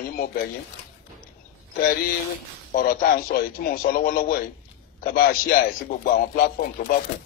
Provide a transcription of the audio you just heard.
Yín, mo bẹ̀ yín, kẹrí ọ̀rọ̀ tá à ń sọ yìí tí mò ń sọ lọ́wọ́lọ́wọ́ yìí, ká bá a share ẹ̀ sí gbogbo àwọn platform tó bá kù.